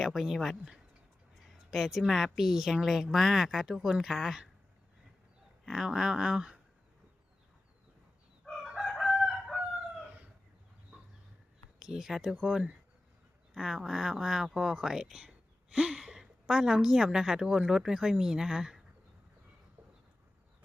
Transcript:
เอาไปยี่วัด85 ปีแข็งแรงมากค่ะทุกคนค่ะ เอาเอาเอา โอเคค่ะทุกคน เอาเอาเอาพ่อข่อย บ้านเราเงียบนะคะ ทุกคนรถไม่ค่อยมีนะคะ